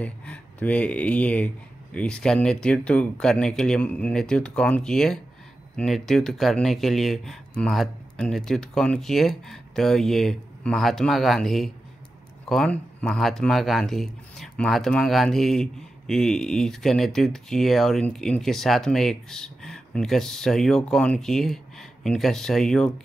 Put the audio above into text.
तो ये इसका नेतृत्व करने के लिए नेतृत्व कौन किए? नेतृत्व करने के लिए नेतृत्व कौन किए? तो ये महात्मा गांधी। कौन? महात्मा गांधी। महात्मा गांधी इसका नेतृत्व किए और इनके साथ में एक इनका सहयोग कौन किए? इनका सहयोग।